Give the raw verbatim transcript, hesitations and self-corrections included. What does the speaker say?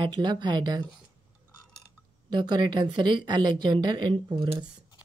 Battle of Hydaspes. The correct answer is Alexander and Porus.